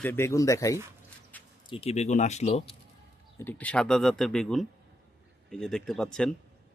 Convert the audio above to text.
বেগুন দেখাই কি কি বেগুন আসলো। এটি একটি সাদা জাতের বেগুন, এই যে দেখতে পাচ্ছেন।